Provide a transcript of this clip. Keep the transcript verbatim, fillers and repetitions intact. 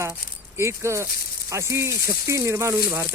एक अशी शक्ती निर्माण होईल भारतात.